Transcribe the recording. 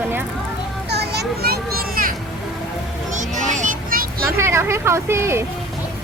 ตัวเนี้ย ตัวเล็กไม่กินอ่ะ นี่ตัวเล็กไม่กิน น้องแทนเอาให้เขาสิ